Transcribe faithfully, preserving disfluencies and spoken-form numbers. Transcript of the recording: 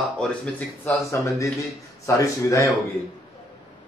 और इसमें चिकित्सा से संबंधित भी सारी सुविधाएं होगी।